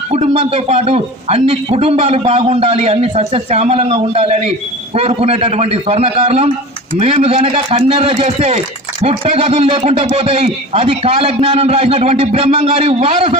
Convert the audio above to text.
కుటుంబంతో పాటు అన్ని కుటుంబాలు బాగుండాలి, అన్ని సస్యశ్యామలంగా ఉండాలి అని కోరుకునేటటువంటి స్వర్ణకారులం. మేము గనక కన్నెర్ర చేస్తే పుట్టగదులు లేకుండా పోతాయి. అది కాలజ్ఞానం రాసినటువంటి బ్రహ్మంగారి వారస.